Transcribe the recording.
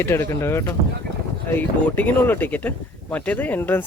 എടുക്കേണ്ടത് കേട്ടോ. ഈ ബോട്ടിങ്ങിനുള്ള ടിക്കറ്റ്, മറ്റേത് എൻട്രൻസ്.